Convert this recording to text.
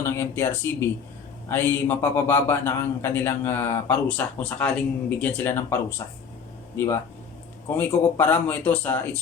Ng MTRCB ay mapapababa na ang kanilang parusa kung sakaling bigyan sila ng parusa. Di ba? Kung ikukumpara mo ito sa